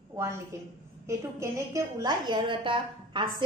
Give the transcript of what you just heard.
1 লিখিম। এইটো কেনেকে ওলাই, ইয়াৰো এটা আছে।